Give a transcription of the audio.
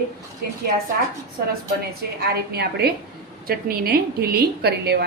તેથી આ શાક સરસ બને છે. આ રીતની આપણે ચટણીને ઢીલી કરી લેવાની.